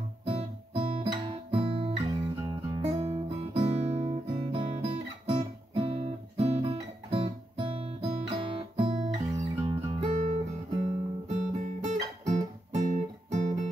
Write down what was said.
(no speech)